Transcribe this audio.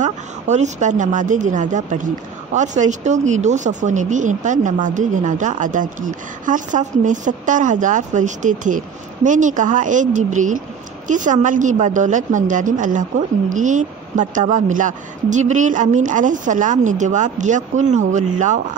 और इस पर नमाज जनाजा पढ़ी और फ़रिश्तों की दो सफ़ों ने भी इन पर नमाज जनाजा अदा की। हर सफ़ में 70,000 फ़रिश्ते थे। मैंने कहा, ए जिब्रील, किस अमल की बदौलत मंजानिब अल्लाह को ये मर्तबा मिला? जिब्रील अमीन अलैहिस्सलाम ने जवाब दिया, कुल हुवल्लाहु।